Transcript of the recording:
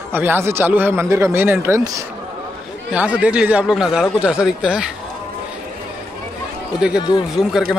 अब यहाँ से चालू है मंदिर का मेन एंट्रेंस। यहाँ से देख लीजिए आप लोग, नज़ारा कुछ ऐसा दिखता है। वो देखिए दूर जूम करके।